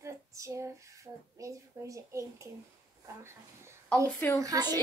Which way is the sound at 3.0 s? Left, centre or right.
Right.